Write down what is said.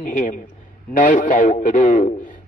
Him no fault at all.